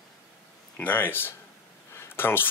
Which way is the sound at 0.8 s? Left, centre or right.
Left.